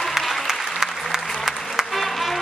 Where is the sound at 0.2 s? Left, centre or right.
Centre.